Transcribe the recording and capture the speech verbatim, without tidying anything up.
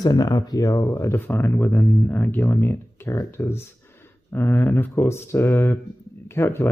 And R P L are defined within uh, Guillemette characters. Uh, and of course, to calculate